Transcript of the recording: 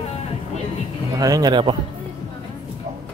Makanya nyari apa?